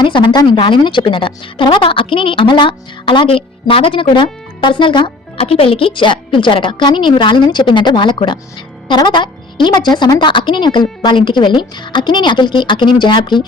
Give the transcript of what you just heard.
కానీ సమంత నేను రాలేనని చెప్పిందట. తర్వాత అక్కినేని అమల అలాగే నాగార్జున కూడా పర్సనల్ గా అఖిల్ పెళ్లికి పిలిచారట. కానీ నేను రాలేనని చెప్పిందట వాళ్ళకు కూడా. తర్వాత ఈ మధ్య సమంత అక్కినేని అఖిల్ వాళ్ళ ఇంటికి వెళ్ళి అక్కినేని అఖిల్కి, అక్కినేని జయాబ్కి